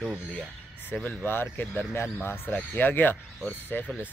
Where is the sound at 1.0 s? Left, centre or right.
Left.